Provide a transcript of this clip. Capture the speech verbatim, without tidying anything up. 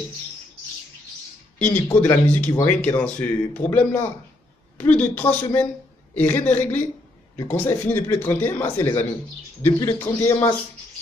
Une icône de la musique ivoirienne qui est dans ce problème-là. Plus de trois semaines et rien n'est réglé. Le concert est fini depuis le trente et un mars, les amis. Depuis le trente et un mars.